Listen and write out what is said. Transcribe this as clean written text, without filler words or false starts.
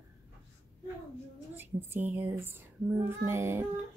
So you can see his movement.